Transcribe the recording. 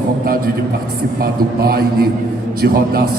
Vontade de participar do baile, de rodar.